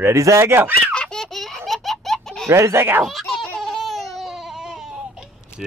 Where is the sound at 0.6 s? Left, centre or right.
Right.